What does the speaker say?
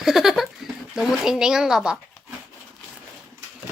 너무 탱탱한가 봐.